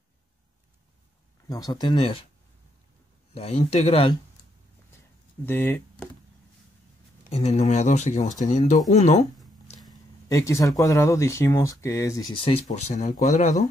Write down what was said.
Vamos a tener la integral de, en el numerador seguimos teniendo 1, x al cuadrado dijimos que es 16 por seno al cuadrado.